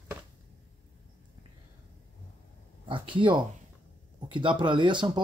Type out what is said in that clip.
Aqui, ó, o que dá para ler é São Paulo.